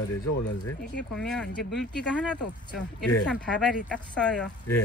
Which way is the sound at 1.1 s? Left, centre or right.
Centre.